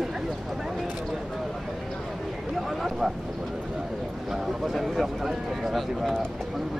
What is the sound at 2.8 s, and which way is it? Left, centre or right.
Speech, centre.